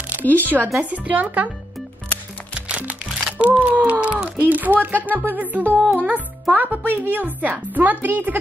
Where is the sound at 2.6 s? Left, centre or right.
Right.